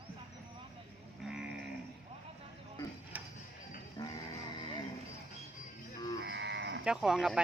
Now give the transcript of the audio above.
เจ้าของกับไป